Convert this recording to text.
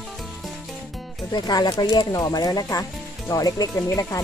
เพื่อนๆคะแล้วก็แยกหน่อมาแล้วนะคะ หน่อเล็กๆแบบนี้นะคะ